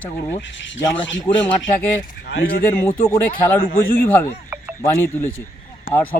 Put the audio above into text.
চেষ্টা করবো যে আমরা কী করে মাঠটাকে নিজেদের মতো করে খেলার উপযোগীভাবে বানিয়ে তুলেছি। আর সব।